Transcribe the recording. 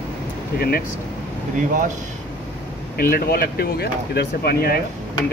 ठीक है, next rewash. Inlet valve active हो गया, इधर से पानी आएगा।